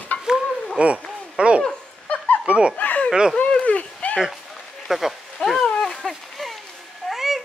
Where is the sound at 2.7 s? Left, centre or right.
Left.